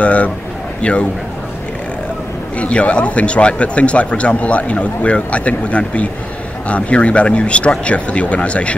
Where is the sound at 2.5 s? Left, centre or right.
Left.